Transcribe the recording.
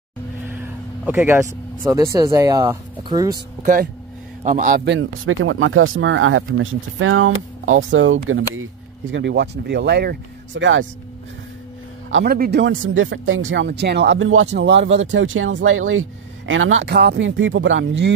Okay guys, so this is a Cruze, okay? I've been speaking with my customer. I have permission to film. Also he's gonna be watching the video later. So guys, I'm gonna be doing some different things here on the channel. I've been watching a lot of other tow channels lately, and I'm not copying people, but I'm